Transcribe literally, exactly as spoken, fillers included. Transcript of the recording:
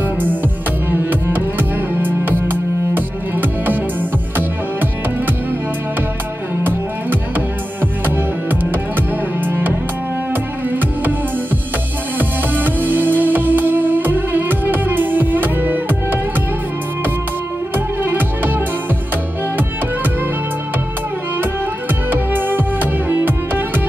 (no speech)